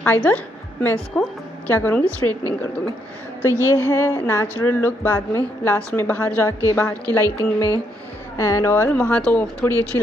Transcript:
Either मैं इसको क्या करूँगी, स्ट्रेटनिंग कर दूँगी। तो ये है नेचुरल लुक। बाद में लास्ट में बाहर जाके बाहर की लाइटिंग में एंड ऑल, वहाँ तो थोड़ी अच्छी।